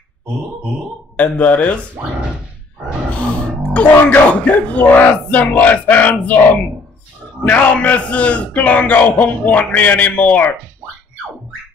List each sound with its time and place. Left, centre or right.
1.1 s a man's voice: centre
3.7 s speech: centre